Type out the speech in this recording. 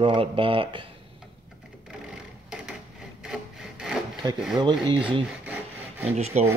Draw it back. Take it really easy and just go